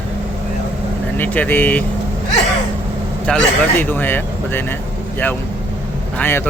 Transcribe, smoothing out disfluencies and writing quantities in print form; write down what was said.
અને નીચેથી ચાલુ કરી દીધું છે બધાને જાવું. અહીંયા.